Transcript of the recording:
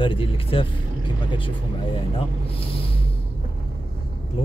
ديال الكتاف كما كتشوفوا معايا هنا.